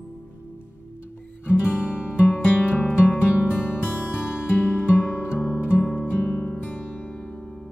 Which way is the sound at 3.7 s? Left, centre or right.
Left.